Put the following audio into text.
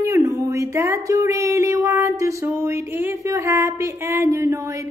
You know it, that you really want to show it. If you're happy and you know it.